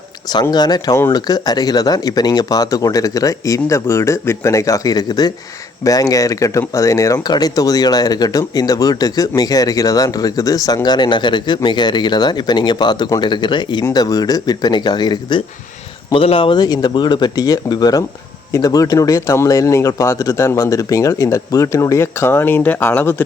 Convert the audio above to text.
சங்கான டவுனுக்கு அருகில தான் இப்போ நீங்கள் பார்த்து கொண்டிருக்கிற இந்த வீடு விற்பனைக்காக இருக்குது. பேங்காக இருக்கட்டும், அதே நேரம் கடை தொகுதிகளாக இருக்கட்டும், இந்த வீட்டுக்கு மிக அருகில தான் இருக்குது. சங்கானை நகருக்கு மிக அருகில தான் இப்போ நீங்கள் பார்த்து கொண்டிருக்கிற இந்த வீடு விற்பனைக்காக இருக்குது. முதலாவது இந்த வீடு பற்றிய விவரம். இந்த வீட்டினுடைய தம்ப்நெயில் நீங்கள் பார்த்துட்டு தான் வந்திருப்பீங்க. இந்த வீட்டினுடைய காணின்ற அளவு.